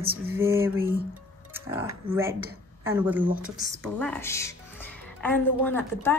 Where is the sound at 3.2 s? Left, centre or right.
Centre.